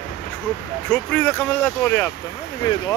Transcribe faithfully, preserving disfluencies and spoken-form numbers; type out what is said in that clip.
Ko'prikni qimillatib yuboryaptimi? Nima edi?